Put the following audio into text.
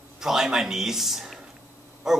Probably my niece. Or